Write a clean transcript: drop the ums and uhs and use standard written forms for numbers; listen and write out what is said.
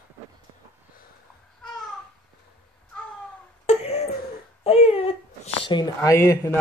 She's saying aye in.